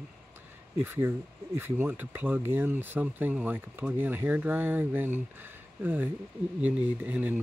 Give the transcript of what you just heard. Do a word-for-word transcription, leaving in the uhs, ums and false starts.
If you're if you want to plug in something like a plug in a hairdryer, then uh, you need an